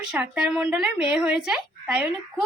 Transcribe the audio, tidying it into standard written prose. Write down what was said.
সাক্তার মণ্ডলের মেয়ে হয়েছে, তাই উনি খুব।